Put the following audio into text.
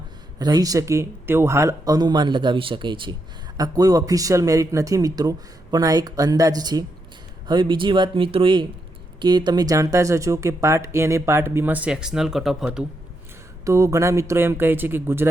રહી શકે તેવું હાલ અનુમાન લગાવી શકાય છે. આ કોઈ ઓફિશિયલ મેરિટ નથી મિત્રો, પણ આ એક અંદાજ છે. હવે બીજી વાત મિત્રો એ કે તમે જાણતા જ હશો કે પાર્ટ એ અને પાર્ટ બીમાં સેક્શનલ કટઓફ હતું. તો ઘણા મિત્રો એમ કહે છે કે ગુજરાત